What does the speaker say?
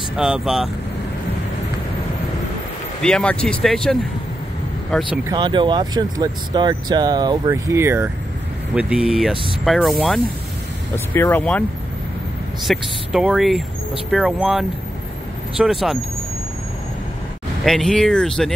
Of the MRT station are some condo options. Let's start over here with the Aspira 1, 6-story Aspira 1, Sutthisan. And here's an